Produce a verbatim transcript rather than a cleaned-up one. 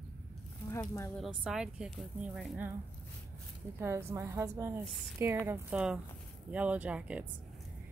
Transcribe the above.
I have my little sidekick with me right now because my husband is scared of the yellow jackets.